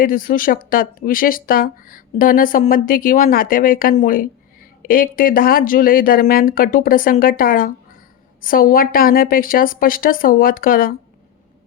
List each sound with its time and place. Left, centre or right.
0.0 s speech: left